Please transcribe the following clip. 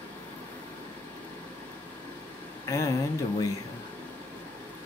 And we